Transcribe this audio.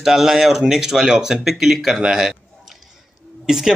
डालना है और नेक्स्ट वाले ऑप्शन पे क्लिक करना है। इसके